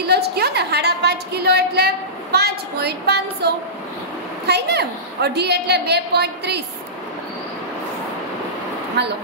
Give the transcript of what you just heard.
Kilo જ કયો ને, 5.5 કિલો એટલે 5.500 થાય ને એમ, 2.5 એટલે 2.30. હાલો.